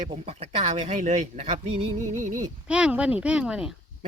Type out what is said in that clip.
ผมปักตะกร้าไว้ให้เลยนะครับ นี่นี่นี่นี่นี่ แพงบ่นี่แพงบ่เนี่ย